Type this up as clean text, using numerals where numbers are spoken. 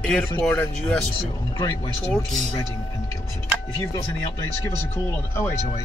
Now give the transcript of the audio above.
Airport and USB on Great Western between Reading and Guildford. If you've got any updates, give us a call on 0808.